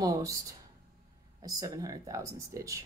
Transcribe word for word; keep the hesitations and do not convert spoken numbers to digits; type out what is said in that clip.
Almost a seven hundred thousand stitch.